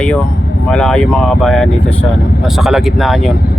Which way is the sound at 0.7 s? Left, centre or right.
Centre.